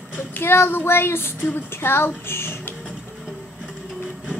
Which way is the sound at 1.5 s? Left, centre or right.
Left.